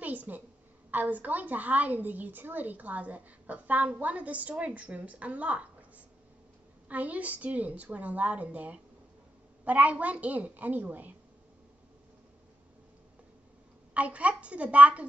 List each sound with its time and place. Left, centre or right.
0.0 s a sound: right
0.9 s a woman's voice: right
13.9 s a woman's voice: right